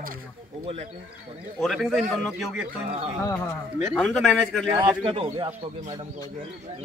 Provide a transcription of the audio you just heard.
Overlapping तो इन दोनों की होगी, एक तो इनकी। हाँ। हम तो मैनेज कर लिया। आपका तो हो गया, आपका हो गया, मैडम का हो गया।